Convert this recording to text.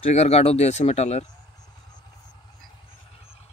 Trigger গার্ডও দিয়েছে মেটালের।